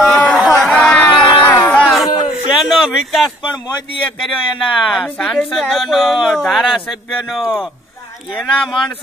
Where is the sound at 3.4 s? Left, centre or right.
Left.